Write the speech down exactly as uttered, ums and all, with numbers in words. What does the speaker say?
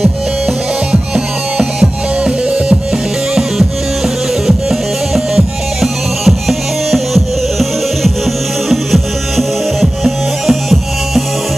(no speech)